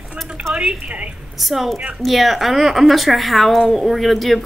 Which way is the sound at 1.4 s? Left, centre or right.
Centre.